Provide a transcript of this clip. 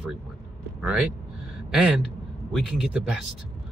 Everyone, all right? And we can get the best.